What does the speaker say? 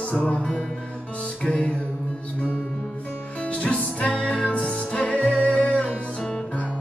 Saw her scales move. She just stands and stares.